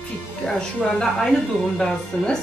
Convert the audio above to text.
Şu anda aynı durumdasınız.